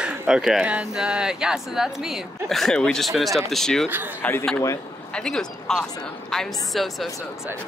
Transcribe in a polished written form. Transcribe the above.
Okay. And yeah, so that's me. We just finished up the shoot. How do you think it went? I think it was awesome. I'm so, so, so excited.